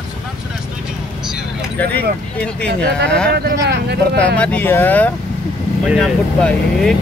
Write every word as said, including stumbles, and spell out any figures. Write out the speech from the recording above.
Jadi intinya pertama dia menyambut baik.